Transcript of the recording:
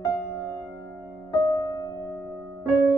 (no speech)